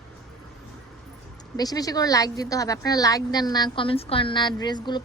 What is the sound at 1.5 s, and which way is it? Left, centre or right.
Speech, centre.